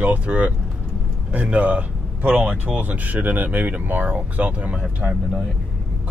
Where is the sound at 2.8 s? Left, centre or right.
Right.